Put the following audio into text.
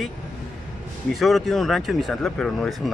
Mi suegro tiene un rancho en Misantla, pero no es un